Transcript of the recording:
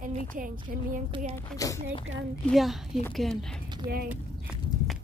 And we change. Can me and Kuya to the playground? Yeah, you can. Yay.